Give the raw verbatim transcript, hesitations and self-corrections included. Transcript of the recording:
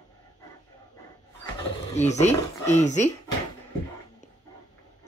Easy, easy.